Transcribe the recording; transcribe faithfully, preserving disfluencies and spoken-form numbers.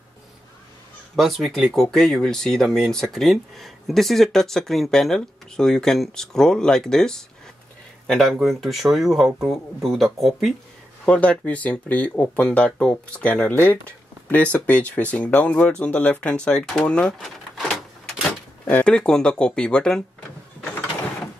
Once we click OK, you will see the main screen. This is a touch screen panel, so you can scroll like this. And I'm going to show you how to do the copy. For that, we simply open the top scanner lid, place a page facing downwards on the left hand side corner, and click on the copy button.